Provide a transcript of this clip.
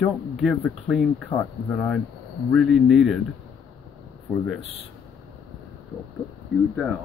Don't give the clean cut that I really needed for this. So I'll put you down.